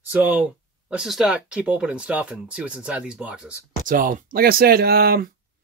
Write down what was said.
So let's just keep opening stuff and see what's inside these boxes. So, like I said,